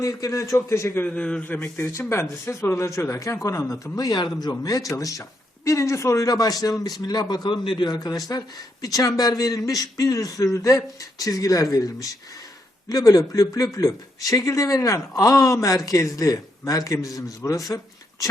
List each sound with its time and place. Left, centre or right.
0.0 s speech: left
1.0 s a man's voice: centre
1.7 s speech: left
3.9 s speech: left
7.9 s speech: left